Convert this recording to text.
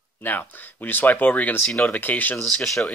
Now, when you swipe over, you're going to see notifications. This is going to show